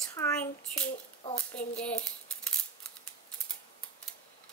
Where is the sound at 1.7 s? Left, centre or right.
Centre.